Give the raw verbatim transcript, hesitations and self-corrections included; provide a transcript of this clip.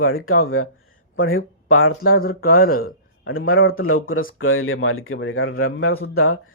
आणि काव्या. पण हे पार्थला जर कळलं, आणि मला वाटतं लवकरच कळेल या मालिकेमध्ये, कारण रम्यालासुद्धा.